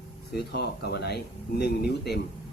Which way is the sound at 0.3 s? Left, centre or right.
Left.